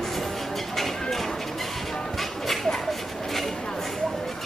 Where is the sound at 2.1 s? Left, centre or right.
Centre.